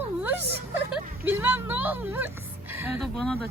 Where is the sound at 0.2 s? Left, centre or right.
Centre.